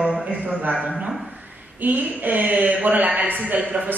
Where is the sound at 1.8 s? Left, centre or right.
Right.